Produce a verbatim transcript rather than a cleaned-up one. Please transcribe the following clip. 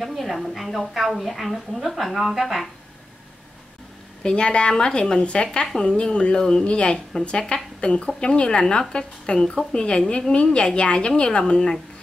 Giống như là mình ăn rau câu vậy, ăn nó cũng rất là ngon các bạn. Thì nha đam á thì mình sẽ cắt như mình lường như vậy, mình sẽ cắt từng khúc giống như là nó cái từng khúc như vậy, như miếng dài dài giống như là mình.